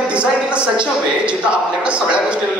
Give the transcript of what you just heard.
Design in such a way जिथं आपल्याकडे सगळ्या गोष्टी.